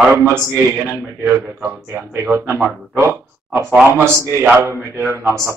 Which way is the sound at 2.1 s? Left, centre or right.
Right.